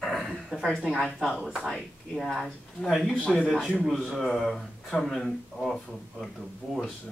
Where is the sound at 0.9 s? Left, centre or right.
Centre.